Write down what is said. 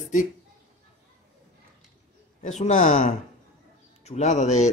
Stick. Es una chulada de